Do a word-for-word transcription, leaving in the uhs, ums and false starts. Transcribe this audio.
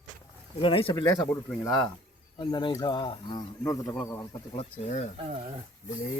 இல்லை, நைஸ் அப்படி லேசாக போட்டு விட்ருவீங்களா? அந்த நைஸா. ஆ, இன்னொரு தட்டில் கூட பத்து குழச்சி. ஆ. அப்படியே.